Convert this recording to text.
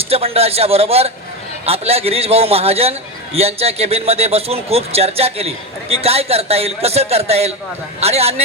शिष्टमंडळाच्या बरोबर आपल्या गिरीश भाऊ महाजन यांच्या केबिनमध्ये बसून खूप चर्चा केली की काय करता येईल, कसं करता येईल आणि अन्य.